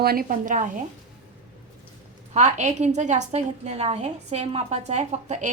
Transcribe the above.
आणि 15 आहे. हा 1 इंच जास्त घेतलेला आहे, सेम मापाचा आहे, फक्त.